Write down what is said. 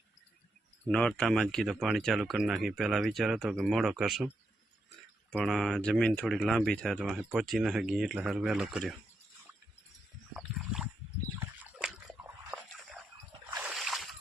નોરતામાં જ કીધું પાણી ચાલુ કરી નાખી. પહેલાં વિચાર હતો કે મોડો કરશું, પણ જમીન થોડીક લાંબી થાય તો પહોંચી ન શકી, એટલે સારું વહેલો કર્યો.